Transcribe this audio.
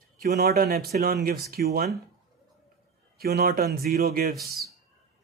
Q naught on epsilon gives Q1, Q naught on 0 gives